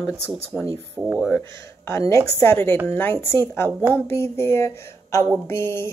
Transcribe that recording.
Number 224. Next Saturday, the 19th, I won't be there. I will be